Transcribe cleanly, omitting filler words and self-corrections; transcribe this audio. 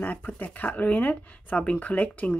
They put their cutlery in it. So I've been collecting